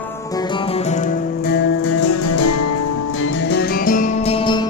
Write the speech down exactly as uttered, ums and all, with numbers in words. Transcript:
(no speech)